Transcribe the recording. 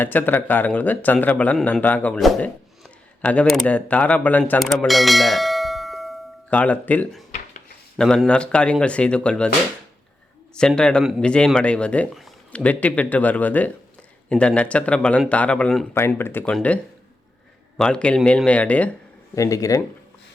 நட்சத்திரக்காரங்களுக்கு சந்திரபலன் நன்றாக உள்ளது. ஆகவே இந்த தாராபலன் சந்திரபலன் உள்ள காலத்தில் நம்ம நற்காரியங்கள் செய்து கொள்வது, சென்ற இடம் விஜயம் அடைவது, வெற்றி பெற்று வருவது, இந்த நட்சத்திர பலன் தாராபலன் பயன்படுத்தி கொண்டு வாழ்க்கையில் மேன்மை அடைய வேண்டுகிறேன்.